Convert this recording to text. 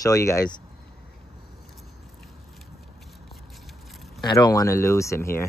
Show you guys. I don't want to lose him here.